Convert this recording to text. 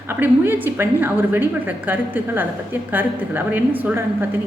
அப்படி முயற்சி பண்ணி அவர் வெளிவிடுற கருத்துக்கள், அதை பற்றிய கருத்துக்கள், அவர் என்ன சொல்கிறாருன்னு பார்த்தீங்கன்னா.